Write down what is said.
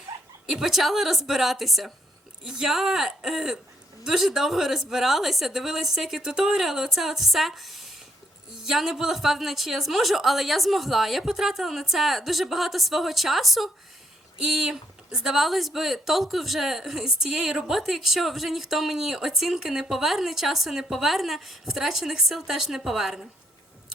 І почала розбиратися. Я дуже довго розбиралася, дивилась всякі туторіали, оце от все. Я не була впевнена, чи я зможу, але я змогла. Я потратила на це дуже багато свого часу і, здавалось би, толку вже з тієї роботи, якщо вже ніхто мені оцінки не поверне, часу не поверне, втрачених сил теж не поверне.